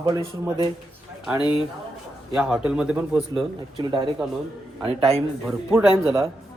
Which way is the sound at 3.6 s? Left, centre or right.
Centre.